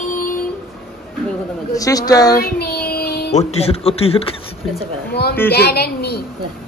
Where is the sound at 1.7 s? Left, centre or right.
Centre.